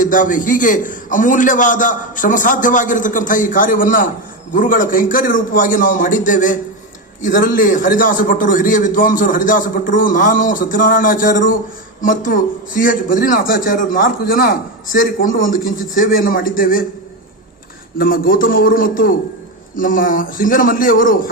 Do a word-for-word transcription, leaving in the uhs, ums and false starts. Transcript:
ಇದ್ದಾವೆ. ಹೀಗೆ ಅಮೂಲ್ಯವಾದ ಶ್ರಮಸಾಧ್ಯವಾಗಿರತಕ್ಕಂಥ ಈ ಕಾರ್ಯವನ್ನು ಗುರುಗಳ ಕೈಂಕರ್ಯ ರೂಪವಾಗಿ ನಾವು ಮಾಡಿದ್ದೇವೆ. ಇದರಲ್ಲಿ ಹರಿದಾಸ ಭಟ್ಟರು, ಹಿರಿಯ ವಿದ್ವಾಂಸರು ಹರಿದಾಸ ಭಟ್ಟರು, ನಾನು, ಸತ್ಯನಾರಾಯಣಾಚಾರ್ಯರು ಮತ್ತು ಸಿ ಎಚ್ ಬದ್ರಿನಾಥಾಚಾರ್ಯರು ನಾಲ್ಕು ಜನ ಸೇರಿಕೊಂಡು ಒಂದು ಕಿಂಚಿತ್ ಸೇವೆಯನ್ನು ಮಾಡಿದ್ದೇವೆ. ನಮ್ಮ ಗೌತಮ್ ಅವರು ಮತ್ತು ನಮ್ಮ ಸಿಂಗನಮಲ್ಲಿಯವರು.